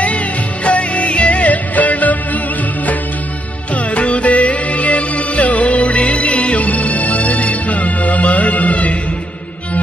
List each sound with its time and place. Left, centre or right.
0.7 s music: left
3.7 s music: left